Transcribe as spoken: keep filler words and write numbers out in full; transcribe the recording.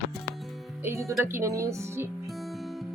এই জুতোটা কিনে নিয়ে এসেছি।